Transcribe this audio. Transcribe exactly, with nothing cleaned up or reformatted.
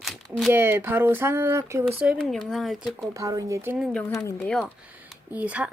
이제 바로 사나다 큐브 solving 영상을 찍고 바로 이제 찍는 영상인데요. 이 사,